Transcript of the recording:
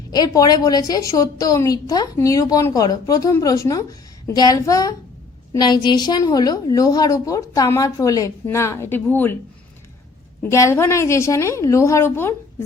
এরপরে বলেছে সত্য ও মিথ্যা নিরূপণ করো। প্রথম প্রশ্ন, গ্যালভানাইজেশন হলো লোহার উপর তামার প্রলেপ। না, এটি ভুল। গ্যালভানাইজেশনে লোহার উপর